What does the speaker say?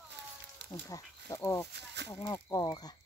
นี่ค่ะ ก็ออกนอกกอค่ะ